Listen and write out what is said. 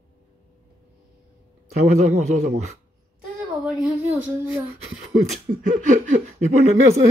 台湾之后跟我说什么？但是宝宝，你还没有生日啊！不，你不能没有生日。